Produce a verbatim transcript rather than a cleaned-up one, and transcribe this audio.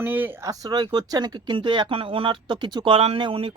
উনি আশ্রয় করছেন, কিন্তু এখন ওনার তো কিছু করার নেই, উনি।